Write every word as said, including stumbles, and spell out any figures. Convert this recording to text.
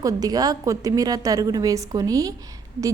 కొద్దిగా కొత్తిమీర తరుగును వేసుకొని.